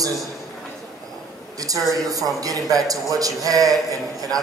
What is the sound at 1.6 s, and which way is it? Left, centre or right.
A man's voice, right.